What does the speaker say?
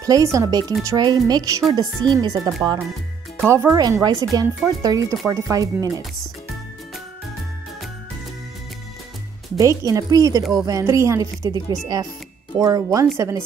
Place on a baking tray, make sure the seam is at the bottom. Cover and rise again for 30 to 45 minutes. Bake in a preheated oven 350 degrees F or 176.